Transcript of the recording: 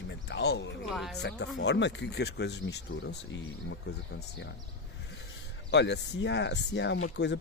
Mental, de certa forma, que as coisas misturam-se e uma coisa condiciona. Olha, se há uma coisa.